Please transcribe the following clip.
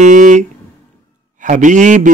হাবিবি।